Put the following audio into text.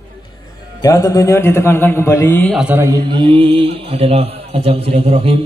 Ya, tentunya ditekankan kembali acara ini adalah ajang silaturahim.